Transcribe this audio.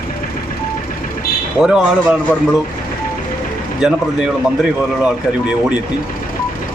ഓരോ ആൾ മരണപ്പെടുമ്പോഴും ജനപ്രതിനിധികളും മന്ത്രി പോലുള്ള ആൾക്കാർ ഇവിടെ ഓടിയെത്തി.